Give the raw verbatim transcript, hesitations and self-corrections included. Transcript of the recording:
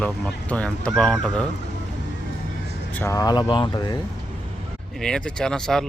మొత్తం ఎంత బాగుంటుందో, చాలా బాగుంటుంది. నేనైతే చాలా సార్లు.